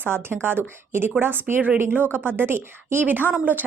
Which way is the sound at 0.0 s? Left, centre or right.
Right.